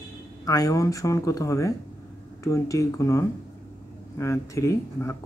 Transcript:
I1 সমান কত হবে? 20 গুণন 3 ভাগ।